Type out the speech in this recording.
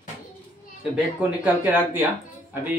तो बैग को निकाल के रख दिया। अभी।